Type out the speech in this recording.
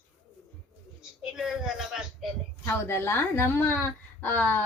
ಇನ್ನೊಂದ್ಸಲ ಬರ್ತೇನೆ. ಹೌದಲ್ಲ, ನಮ್ಮ.